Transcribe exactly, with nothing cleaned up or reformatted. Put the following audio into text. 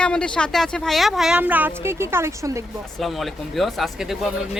আমাদের সাথে আছে ভাইয়া। ভাইয়া, আমরা আজকে কি কালেকশন দেখব? আসসালামু আলাইকুম ভিউয়ার্স, আজকে দেখবো আমরা।